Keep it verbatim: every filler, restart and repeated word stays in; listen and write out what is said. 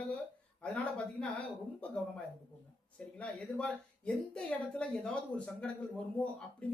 அதனால பாத்தீங்கன்னா ரொம்ப கவனமா இருந்துக்கோங்க, சரிங்களா? எதிர்பார் எந்த இடத்துல ஏதாவது ஒரு சங்கடங்கள் வருமோ அப்படிங்கிற.